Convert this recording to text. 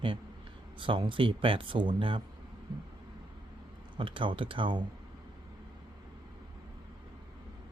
เนี่ย2480นะครับ วัดเขาตะเขา